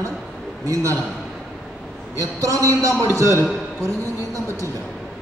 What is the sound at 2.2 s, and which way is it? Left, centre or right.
A man's voice, right.